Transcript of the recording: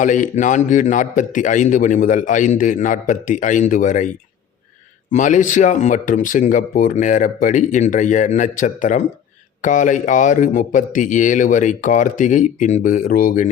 மாலை 4:45 மணி முதல் 5:45 வரை. மலேசியா மற்றும் சிங்கப்பூர் நேரப்படி இன்றைய நட்சத்திரம் காலை 6:37 வரை கார்த்திகை, பின்பு ரோகிணி.